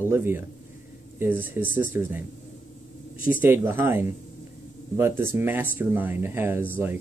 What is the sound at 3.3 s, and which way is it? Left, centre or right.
Speech, centre.